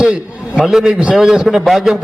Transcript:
మళ్ళీ మీకు సేవ చేసుకునే భాగ్యం.